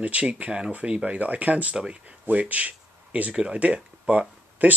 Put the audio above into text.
A cheap can off eBay that I can stubby, which is a good idea. But this